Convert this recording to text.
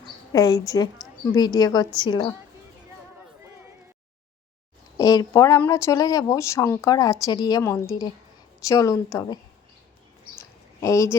এই যে ভিডিও করছিল। এরপর আমরা চলে যাব শঙ্কর আচার্য মন্দিরে। চলুন তবে। এই যে।